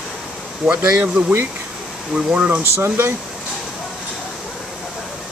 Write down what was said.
What day of the week? We want it on Sunday.